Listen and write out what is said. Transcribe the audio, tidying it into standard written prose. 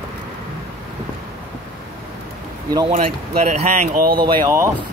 You don't want to let it hang all the way off.